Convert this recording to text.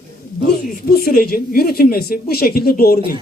Bu sürecin yürütülmesi bu şekilde doğru değil.